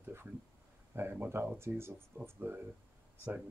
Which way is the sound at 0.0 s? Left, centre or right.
Right.